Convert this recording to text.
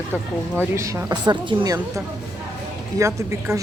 Такого, Аріша, асортимента. Я тобі кажу.